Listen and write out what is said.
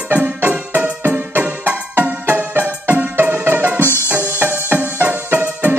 (no speech)